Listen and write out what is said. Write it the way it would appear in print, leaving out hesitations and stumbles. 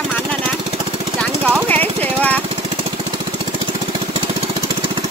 Mạnh rồi nè, chặn gỗ ghê xìu à.